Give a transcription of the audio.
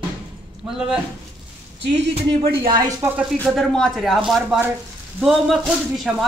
मतलब चीज इतनी बढ़िया है, इस पर कति गदर माच रहा बार बार। दो मैं खुद भी समा।